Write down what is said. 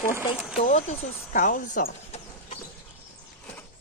Cortei todos os caules, ó.